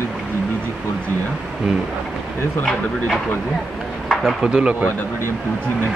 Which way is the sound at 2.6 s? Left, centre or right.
Centre.